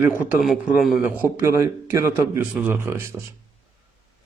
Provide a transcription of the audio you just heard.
Kurtarma programıyla kopyalayıp geri atabiliyorsunuz arkadaşlar.